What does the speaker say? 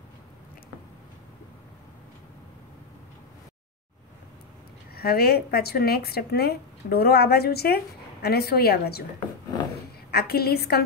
હવે પાછું નેક્સ્ટ આપણે દોરો આ બાજુ છે અને સોઈ આ બાજુ. આખી લીવ્સ.